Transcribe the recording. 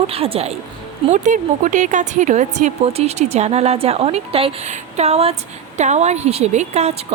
ওঠা যায়। মূর্তির মুকুটের কাছে রয়েছে 25টি জানালা, যা অনেকটাই টাওয়ার হিসেবে কাজ করে।